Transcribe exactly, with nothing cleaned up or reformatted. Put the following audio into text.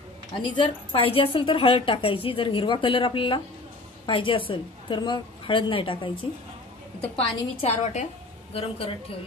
आणि जर पाहिजे असेल तर हळद टाकायची, जर हिरवा कलर आपल्याला पाहिजे असेल तर मग हळद नाही टाकायची. इथं पाणी मी चार वाट्या गरम करत ठेवले.